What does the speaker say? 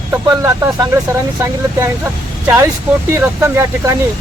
तब्बल आता सांगळे सरांनी सांगितलं त्यानुसार 40 कोटी रक्कम या ठिकाणी.